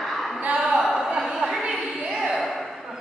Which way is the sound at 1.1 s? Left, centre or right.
Centre.